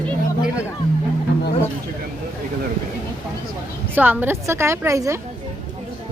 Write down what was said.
हे बघा. सो आमरसचं काय प्राइस आहे?